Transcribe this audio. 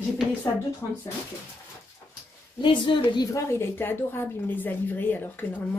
J'ai payé ça 2,35. Les œufs, le livreur, il a été adorable. Il me les a livrés alors que normalement,